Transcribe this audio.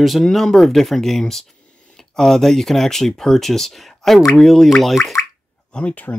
There's a number of different games that you can actually purchase. I really like, let me turn